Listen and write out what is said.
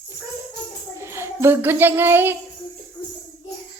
ബുക്കും ചങ്ങായി.